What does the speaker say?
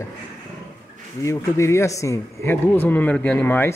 E o que eu diria assim, reduza o número de animais.